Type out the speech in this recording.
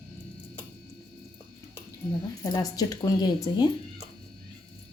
बघा, त्याला असं चिटकून घ्यायचं हे.